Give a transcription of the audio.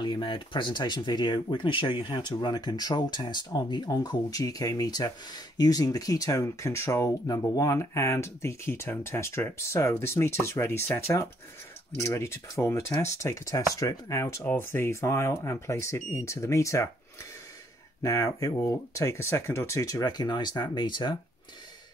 Alumed presentation video, we're going to show you how to run a control test on the OnCall GK meter using the ketone control number 1 and the ketone test strip. So this meter is ready set up. When you're ready to perform the test, take a test strip out of the vial and place it into the meter. Now it will take a second or two to recognize that meter.